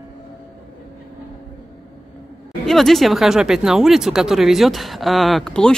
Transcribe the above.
И вот здесь я выхожу опять на улицу, которая ведет к площади.